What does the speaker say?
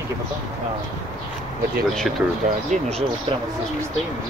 И потом в отдельный Зачитывают. Да, день уже вот прямо здесь мы стоим.